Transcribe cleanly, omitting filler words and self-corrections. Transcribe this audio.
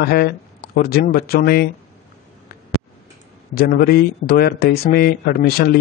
है और जिन बच्चों ने जनवरी 2023 में एडमिशन लिया।